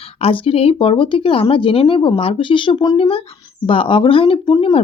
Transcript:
আজকের এই পর্ব থেকে আমরা জেনে নেব মার্গশীর্ষ পূর্ণিমা বা অগ্রহায়ণী পূর্ণিমার।